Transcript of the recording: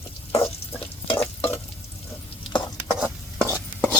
(no speech)